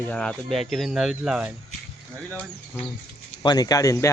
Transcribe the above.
આ તો બેટરી નવી જ લાવવાની. નવી લાવવાની. કોની કાઢીને બે.